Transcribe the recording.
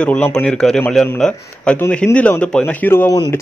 ரோல்லாம் பண்ணியிருக்காரு மலையாளமில். அது வந்து ஹிந்தியில் வந்து பார்த்தீங்கன்னா ஹீரோவாகவும்.